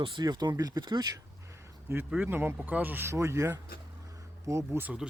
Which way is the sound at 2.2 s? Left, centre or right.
Right.